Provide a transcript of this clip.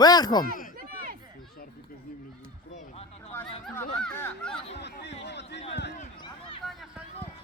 Верхом! Шарфика знімлю, будуть правильно.